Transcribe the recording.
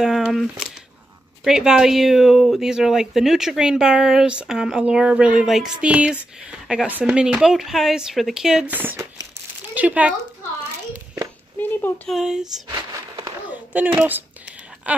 Great value. These are like the Nutri-Grain bars. Alora really likes these. I got some mini bow ties for the kids. 2-pack. Mini bow ties. The noodles.